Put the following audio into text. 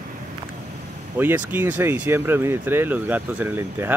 Hoy es 15 de diciembre de 2003, los gatos en el entejado.